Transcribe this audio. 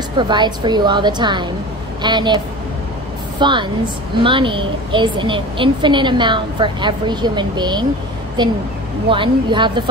Provides for you all the time. And if funds, money is an infinite amount for every human being, then one, you have the